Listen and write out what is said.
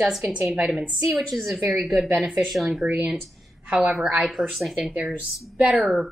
Does contain vitamin C, which is a very good beneficial ingredient. However, I personally think there's better